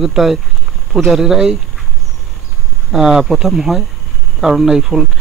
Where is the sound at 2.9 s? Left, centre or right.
Centre.